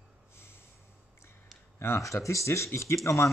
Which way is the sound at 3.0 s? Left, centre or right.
Left.